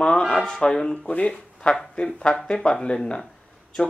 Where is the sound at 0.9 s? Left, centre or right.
Left.